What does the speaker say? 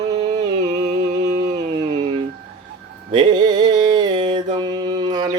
வேதம்.